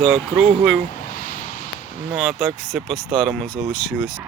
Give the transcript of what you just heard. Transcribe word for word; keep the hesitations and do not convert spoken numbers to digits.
Заокруглив. Ну, а так все по-старому залишилось.